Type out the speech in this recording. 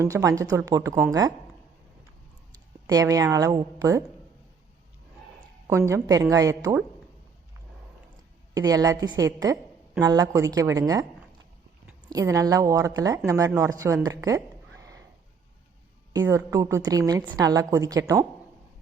கொஞ்சம் மஞ்சத்தூள் போட்டுக்கோங்க. தேவையான அளவு உப்பு, கொஞ்சம் பெருங்காயத்தூள். இது எல்லாத்தையும் சேர்த்து நல்லா கொதிக்க விடுங்க. இது நல்லா ஓரத்தில் இந்த மாதிரி நுரைச்சி வந்திருக்கு. இது ஒரு 2 to 3 minutes நல்லா கொதிக்கட்டும்.